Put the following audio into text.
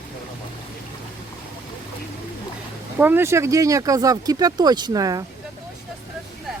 Помниш, як Деня казав, кипяточна. Точно страшне.